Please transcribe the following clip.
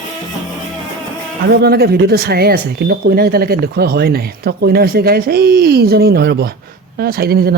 আৰু আপোনালোকে ভিডিঅ'টো চায়ে আছে, কিন্তু কইনাক এতিয়ালৈকে দেখুওৱা হোৱাই নাই। তো কইনা হৈছে গাইছ এইজনী নহয়, ৰ'ব, চাৰিজনী।